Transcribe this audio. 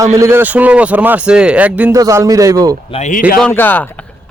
আওয়ামী লীগের 16 বছর মারছে, একদিন তো জাল মিরাইব। কনকা।